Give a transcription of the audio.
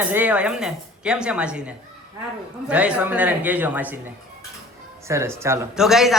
જઈ આવ્યા એમને? કેમ છે માસીને? જય સ્વામિનારાયણ કહેજો માસીને. સરસ, ચાલો તો ગાઈઝ.